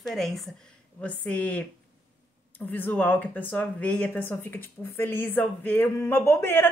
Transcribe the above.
Diferença. O visual que a pessoa vê e a pessoa fica, tipo, feliz ao ver uma bobeira.